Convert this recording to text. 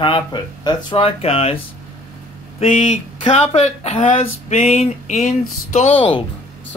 Carpet. That's right, guys. The carpet has been installed.